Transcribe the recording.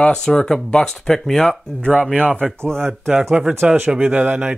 Asked her a couple bucks to pick me up and drop me off at Clifford's house. She'll be there that night.